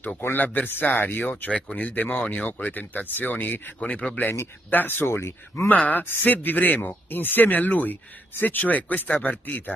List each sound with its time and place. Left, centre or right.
0.4 s speech: left
1.5 s speech: left
1.9 s speech: left
2.1 s speech: left
4.6 s speech: left
5.1 s speech: left
5.7 s speech: left